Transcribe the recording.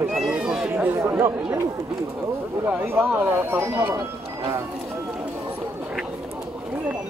No, mira, ahí va, para arriba va.